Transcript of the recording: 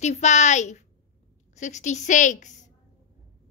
65, 66.